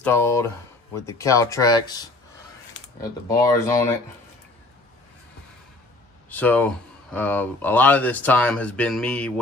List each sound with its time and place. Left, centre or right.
0.0 s speech: centre
6.2 s speech: centre